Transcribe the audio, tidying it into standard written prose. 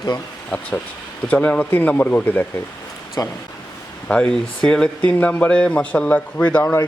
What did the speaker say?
আচ্ছা আচ্ছা, তো চলেন আমরা 3 নম্বর গরুটি দেখাই। চলেন। ভাই, সিরিয়ালের 3 নম্বরে মাশাআল্লাহ খুবই দারুণ।